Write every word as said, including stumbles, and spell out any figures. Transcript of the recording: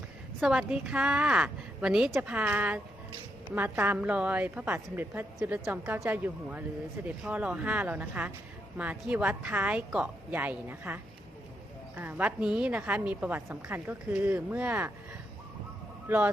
สวัสดีค่ะ วันนี้จะพา มาตามรอยพระบาทสมเด็จพระจุลจอมเกล้าเจ้าอยู่หัว หรือเสด็จพ่อรอห้าเรานะคะ มาที่วัดท้ายเกาะใหญ่นะคะ อ่าวัดนี้นะคะมีประวัติสำคัญก็คือเมื่อ รอ